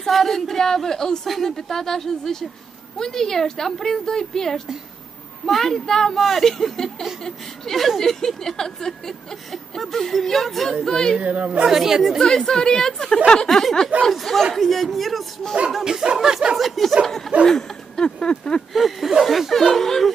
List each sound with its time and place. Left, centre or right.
0.1 s a sound: centre
5.5 s speech: centre
6.4 s a sound: centre
11.2 s a woman's voice: right
11.6 s speech: centre
12.2 s a sound: centre
13.5 s speech: centre
15.8 s speech: centre
16.5 s speech: centre
17.5 s speech: centre
18.7 s speech: centre